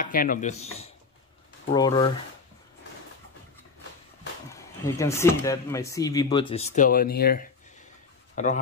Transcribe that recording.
Back end of this rotor, you can see that my CV boot is still in here. I don't